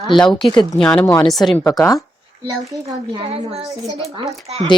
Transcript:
లౌకిక జ్ఞానము అనుసరింపక లౌకిక జ్ఞానము అనుసరింపక.